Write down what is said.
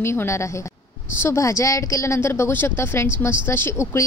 होणार आहे. सो भाज्या ॲड केल्यानंतर बघू शकता फ्रेंड्स, मस्त अशी उकळी.